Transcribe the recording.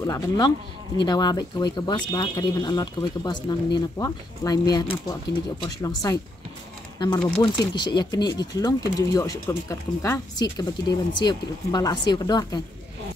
La ban long tinggi dawa baik kawai ke bus ba kadi ban alot kawai ke bus nang ni na po lai me na po kini ki opor long site. Namar babun sin ki ya kini ki klong ki ju yo syuk kum kat kum ka sit ke bagi dewan siap ki kumbala siu ka dor kan.